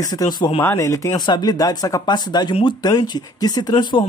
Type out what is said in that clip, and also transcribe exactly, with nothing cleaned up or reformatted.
Se transformar, né? Ele tem essa habilidade, essa capacidade mutante de se transformar.